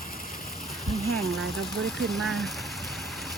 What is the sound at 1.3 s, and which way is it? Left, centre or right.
Speech, centre.